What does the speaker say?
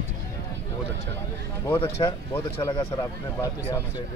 बहुत अच्छा, बहुत अच्छा, बहुत अच्छा लगा सर, आपने बात किया आपसे।